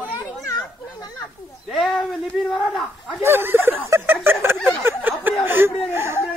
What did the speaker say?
டேய் லிபின் வராடா. அங்கே அப்படியே அப்படியே.